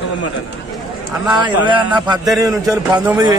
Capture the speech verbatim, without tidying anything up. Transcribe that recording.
అన్న ఇరవై అన్న పద్దెనిమిది నుంచి పంతొమ్మిది.